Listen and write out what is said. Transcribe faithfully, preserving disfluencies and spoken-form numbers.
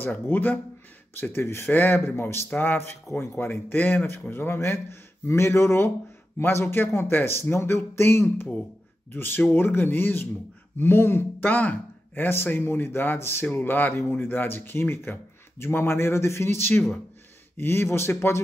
Aguda, você teve febre, mal-estar, ficou em quarentena, ficou em isolamento, melhorou, mas o que acontece? Não deu tempo do seu organismo montar essa imunidade celular e imunidade química de uma maneira definitiva. E você pode